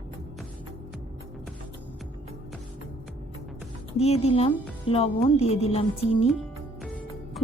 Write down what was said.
দিয়ে দিলাম লবণ, দিয়ে দিলাম চিনি।